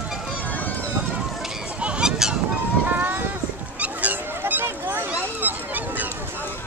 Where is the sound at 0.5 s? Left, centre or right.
Left.